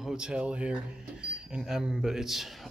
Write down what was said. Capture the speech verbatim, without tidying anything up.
Hotel here in Emmen, but it's